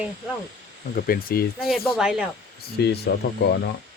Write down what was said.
เรา มันก็เป็น เราเฮ็ดบ่ไหวแล้ว 4 สทกเนาะ